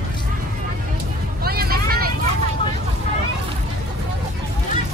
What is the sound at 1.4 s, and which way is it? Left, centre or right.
Vehicle, right.